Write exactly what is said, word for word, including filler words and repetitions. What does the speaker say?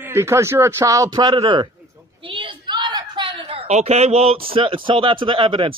Because you're a child predator. He is not a predator. Okay, well, tell that to the evidence.